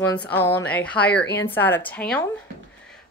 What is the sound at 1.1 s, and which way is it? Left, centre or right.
Speech, left.